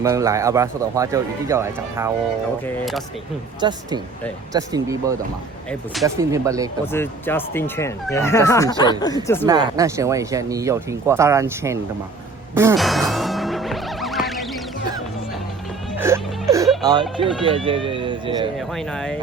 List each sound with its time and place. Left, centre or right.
0.0 s speech: centre
2.6 s speech: centre
3.6 s speech: centre
5.9 s speech: centre
6.3 s speech: centre
6.9 s speech: centre
9.5 s speech: centre
12.5 s music: centre
16.0 s music: centre
16.8 s speech: centre
18.5 s speech: centre